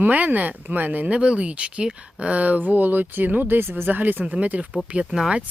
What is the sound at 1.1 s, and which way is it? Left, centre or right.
Speech, right.